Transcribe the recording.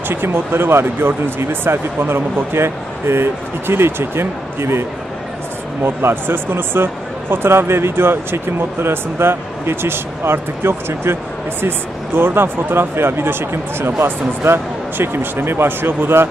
Çekim modları var. Gördüğünüz gibi selfie, panorama, bokeh, ikili çekim gibi modlar söz konusu. Fotoğraf ve video çekim modları arasında geçiş artık yok. Çünkü siz doğrudan fotoğraf veya video çekim tuşuna bastığınızda çekim işlemi başlıyor. Bu da